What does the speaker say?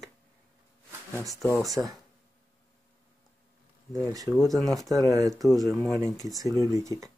Остался. Дальше. Вот она вторая, тоже маленький целлюлитик.